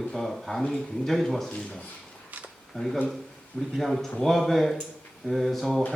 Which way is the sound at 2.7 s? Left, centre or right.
Centre.